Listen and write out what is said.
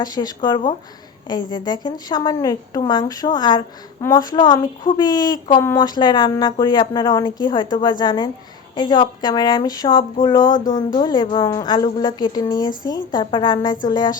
শেষ করব। এই যে দেখেন সামান্য একটু মাংস আর মশলা আমি খুবই কম মশলায় রান্না করি, আপনারা অনেকেই হয়তো বা জানেন। এই যে অফ ক্যামেরায় আমি সবগুলো দুন্দুল এবং আলুগুলো কেটে নিয়েছি, তারপর রান্নায় চলে।